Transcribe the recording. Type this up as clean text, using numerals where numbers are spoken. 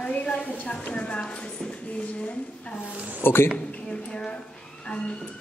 I really like the chapter about the seclusion. Okay. King of Hera, and